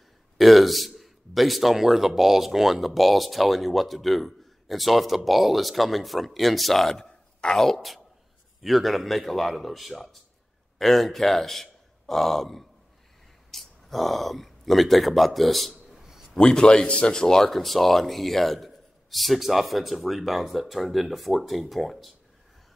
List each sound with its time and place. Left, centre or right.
0.4 s a man's voice: centre
16.0 s a sound: centre
16.3 s a man's voice: centre